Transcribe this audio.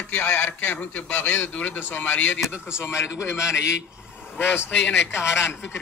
Markii ay arkeen runtii baaqyada dowladda Soomaaliyeed iyo dadka Soomaaliyeed ugu imaanayay, goostay inay ka haraan fikir.